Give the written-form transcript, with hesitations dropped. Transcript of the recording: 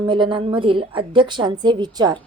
संमेलनांमधील अध्यक्षांचे विचार.